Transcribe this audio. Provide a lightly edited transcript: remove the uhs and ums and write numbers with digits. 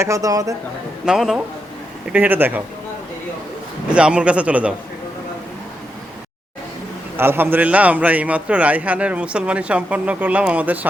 দেখাও তো আমাদের, নামো নামো, একটু হেঁটে দেখাও। এই যে আম্মুর কাছে চলে যাও। আলহামদুলিল্লাহ, আমরা এইমাত্র রাইহানের মুসলমানি সম্পন্ন করলাম আমাদের।